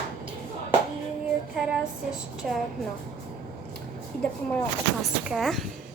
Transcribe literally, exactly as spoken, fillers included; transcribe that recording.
I teraz jeszcze, no, idę po moją opaskę.